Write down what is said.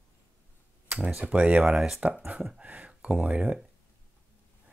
Se puede llevar a esta como héroe.